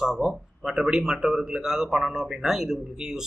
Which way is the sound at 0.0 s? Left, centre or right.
Centre.